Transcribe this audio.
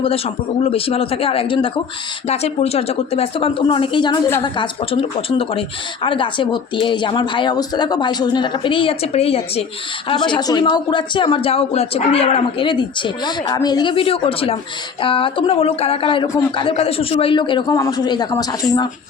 বোধহয় সম্পর্কগুলো বেশি ভালো থাকে। আর একজন দেখো গাছের পরিচর্যা করতে ব্যস্ত, কারণ তোমরা অনেকেই জানো যে দাদা গাছ পছন্দ পছন্দ করে আর গাছে ভর্তি। এই যে আমার ভাইয়ের অবস্থা দেখো, ভাই সজনে ডাঁটা পেরেই যাচ্ছে পেরেই যাচ্ছে। আর আবার শাশুড়ি মাও কুড়াচ্ছে, আমার যাও কুড়াচ্ছে, কুড়িয়ে আবার আমাকে এনে দিচ্ছে। আর আমি এদিকে ভিডিও করছিলাম। তোমরা বলো কারা কারা এরকম, কাদের কাদের শ্বশুরবাড়ির লোক এরকম। আমার শ্বশুর, এই দেখো আমার শাশুড়ি মা।